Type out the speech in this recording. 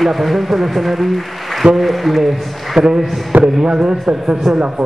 La presència a l'escenari de les tres premiades per fer-se la foto.